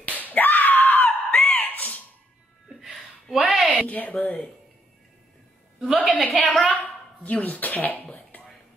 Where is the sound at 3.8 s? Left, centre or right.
Left.